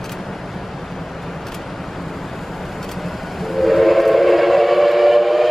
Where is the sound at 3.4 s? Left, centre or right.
Centre.